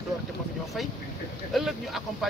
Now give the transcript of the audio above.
Door te mënuñoo fay ëllëg ñu accompagner.